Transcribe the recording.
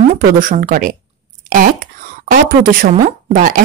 প্রদর্শন করে। ১. অপ্রতিসম বা।